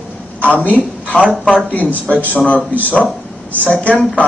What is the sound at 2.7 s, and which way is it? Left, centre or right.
A man's voice, left.